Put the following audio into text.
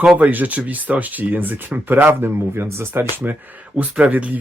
Rzeczywistości, językiem prawnym mówiąc, zostaliśmy usprawiedliwieni.